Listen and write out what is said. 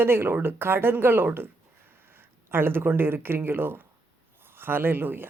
பிரச்சனைகளோடு, கடன்களோடு அழுது கொண்டு இருக்கிறீங்களோ? ஹல்லேலூயா.